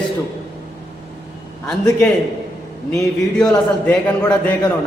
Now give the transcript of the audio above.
అందుకే నీ వీడియోలు అసలు దేకను కూడా దేకను.